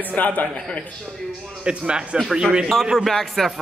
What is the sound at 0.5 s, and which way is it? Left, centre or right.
Speech, centre.